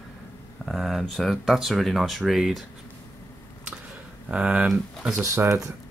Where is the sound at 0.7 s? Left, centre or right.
Centre.